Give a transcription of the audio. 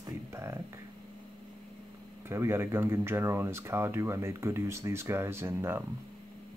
The pack. Okay, we got a Gungan General and his Kaadu. I made good use of these guys in